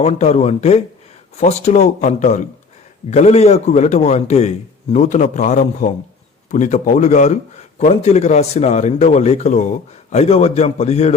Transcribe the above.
ఏమంటారు అంటే first love అంటారు. గలిలయకు వెళ్ళటం అంటే నూతన ప్రారంభం. పునీత పౌలు గారు కొరింథీయులకు రాసిన 2వ లేఖలో 5వ అధ్యాయం 17వ